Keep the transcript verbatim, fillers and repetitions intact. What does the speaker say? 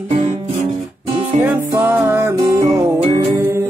You can find me your way.